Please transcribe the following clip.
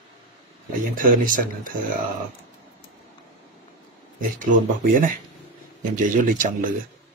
ហើយយើងធ្វើនេះសិនធ្វើនេះខ្លួនរបស់វាណាខ្ញុំនិយាយយល់លេចង់លឺ។